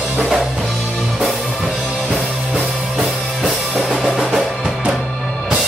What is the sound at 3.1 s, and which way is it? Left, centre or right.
Music, centre.